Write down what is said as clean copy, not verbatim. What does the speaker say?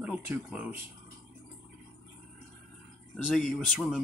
A little too close. Ziggy was swimming